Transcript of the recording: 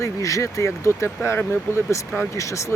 Жити, як дотепер, ми були би справді щасливі.